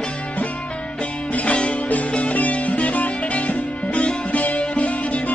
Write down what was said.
(no speech)